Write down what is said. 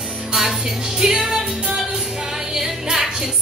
I can hear a mother crying, I can.